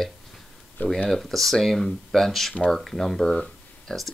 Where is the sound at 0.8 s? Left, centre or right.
Left.